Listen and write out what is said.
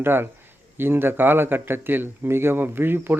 என்றால் இந்த காலகட்டத்தில் மிகவும் விழிப்புடன்.